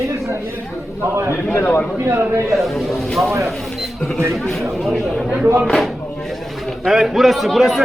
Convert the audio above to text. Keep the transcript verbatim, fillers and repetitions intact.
Evet, burası burası.